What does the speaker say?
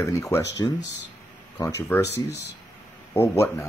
Have any questions, controversies, or whatnot,